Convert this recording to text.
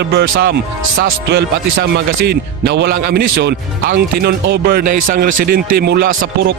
Sam, SAS 12 at isang magasin na walang aminisyon ang tinon over na isang residente mula sa Purok.